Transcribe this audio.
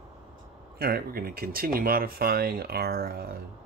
All right, we're going to continue modifying our